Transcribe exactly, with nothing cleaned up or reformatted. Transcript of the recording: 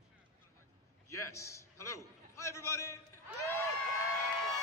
Yes. Hello. Hi, everybody.